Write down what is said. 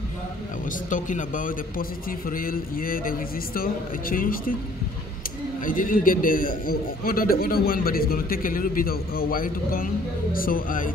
I was talking about the positive rail here, the resistor. I changed it. I didn't get the I ordered the other one, but it's gonna take a little bit of a while to come. So I